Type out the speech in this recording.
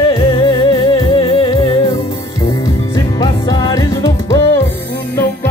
Se passares no fogo, não